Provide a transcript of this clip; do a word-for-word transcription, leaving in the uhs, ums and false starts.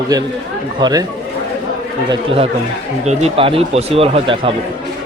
ভোগের ঘরে দেখতে থাকুন, যদি পারি পসিবল হয় দেখাবো।